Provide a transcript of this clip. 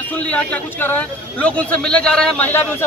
सुन लिया क्या कुछ कर रहे हैं लोग, उनसे मिलने जा रहे हैं, महिला भी उनसे।